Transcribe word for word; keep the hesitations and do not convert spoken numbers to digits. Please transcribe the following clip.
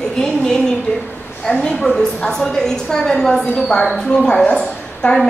Again may mutate and may produce. আচলতে H five N one যিটো bird flu virus, তাৰ।